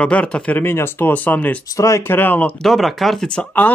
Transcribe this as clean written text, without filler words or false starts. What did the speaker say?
Roberta Firmina 118 striker, realno dobra kartica, ali